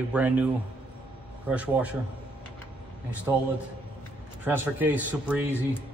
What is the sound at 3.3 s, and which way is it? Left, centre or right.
Speech, centre.